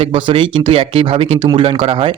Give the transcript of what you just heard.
বছরেই কিন্তু একইভাবে কিন্তু মূল্যায়ন করা হয়।